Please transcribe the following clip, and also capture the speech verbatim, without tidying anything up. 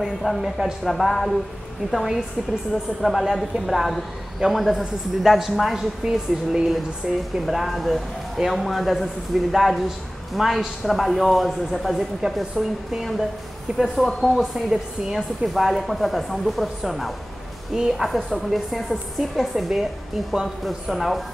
Entrar no mercado de trabalho. Então é isso que precisa ser trabalhado e quebrado. É uma das acessibilidades mais difíceis, Leila, de ser quebrada. É uma das acessibilidades mais trabalhosas, é fazer com que a pessoa entenda que pessoa com ou sem deficiência, o que vale é a contratação do profissional. E a pessoa com deficiência se perceber enquanto profissional.